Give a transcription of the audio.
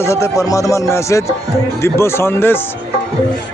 সাথে পরমাত্মার মেসেজ, দিব্য সন্দেশ।